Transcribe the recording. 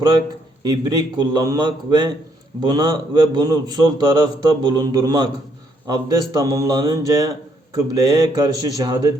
Toprak ibrik kullanmak ve bunu sol tarafta bulundurmak. Abdest tamamlanınca kıbleye karşı şehadet.